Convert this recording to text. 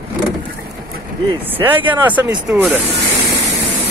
E segue a nossa mistura.